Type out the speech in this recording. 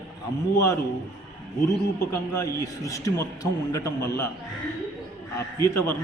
అమ్మవారు గురు రూపకంగా ఈ సృష్టి మొత్తం ఉండటం వల్ల ఆ పీతవర్ణ.